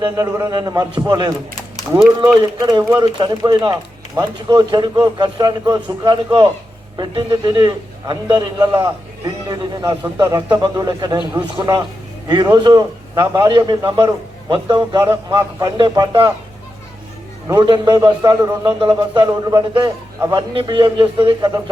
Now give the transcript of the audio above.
ఎన్నడూ కూడా నేను మర్చిపోలేదు. ఊర్లో ఎక్కడ ఎవరు చనిపోయినా మంచికో చెడుకో కష్టానికో సుఖానికో పెట్టింది తిని అందరి ఇళ్ళ తిండి తిని నా సొంత రక్త బంధువు లెక్క నేను చూసుకున్నా. ఈ రోజు నా భార్య మీరు నంబరు మొత్తం మాకు పండే పంట 180 బస్తాలు 200 బస్తాలు ఒడ్లు పడితే అవన్నీ బియ్యం చేస్తుంది. కథం.